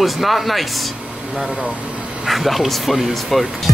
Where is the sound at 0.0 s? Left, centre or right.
Centre.